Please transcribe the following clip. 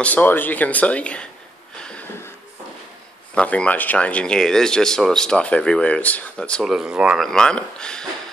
The side, as you can see, nothing much changing here. There's just sort of stuff everywhere. It's that sort of environment at the moment.